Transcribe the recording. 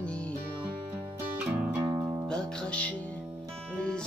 Pas cracher les